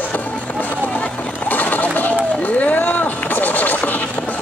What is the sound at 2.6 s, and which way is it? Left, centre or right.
Scratch, left.